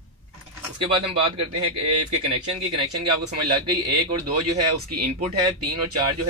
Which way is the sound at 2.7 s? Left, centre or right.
Right.